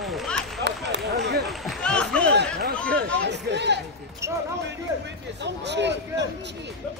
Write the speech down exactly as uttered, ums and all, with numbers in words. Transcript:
That was good. That was good. That was good. That was good. No, that was good. Don't cheat. Don't cheat.